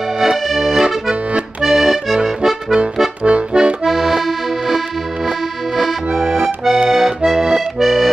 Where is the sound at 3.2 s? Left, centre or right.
Right.